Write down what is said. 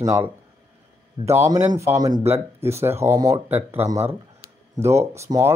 Dominant form in blood is a homotetramer, though small